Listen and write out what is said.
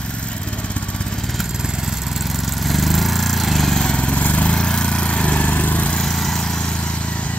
(no speech)